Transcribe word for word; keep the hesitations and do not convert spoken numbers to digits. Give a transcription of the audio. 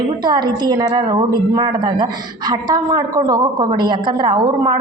ದಯವಿಟ್ಟು ಆ ರೀತಿ ಏನಾರ ರೋಡ್ ಇದು ಮಾಡಿದಾಗ ಹಠ ಮಾಡ್ಕೊಂಡು ಹೋಗೋಕೆ ಹೋಗಬೇಡಿ, ಯಾಕಂದ್ರೆ ಅವ್ರು ಮಾಡೋ.